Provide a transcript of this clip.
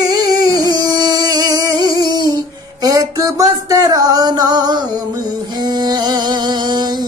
एक बस तेरा नाम है।